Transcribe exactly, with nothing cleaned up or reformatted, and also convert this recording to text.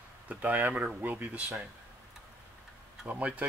The diameter will be the same. So it might take